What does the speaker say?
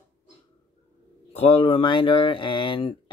Call reminder and